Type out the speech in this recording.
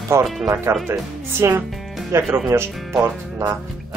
Port na karty SIM, jak również port na